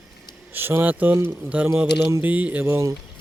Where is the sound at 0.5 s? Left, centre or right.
Right.